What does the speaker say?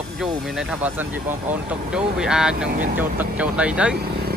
យូរមានន័យថាបើសិនជាបងប្អូនទុកយូរវាអាចនឹងមានចូលទឹកចូលដីទៅ។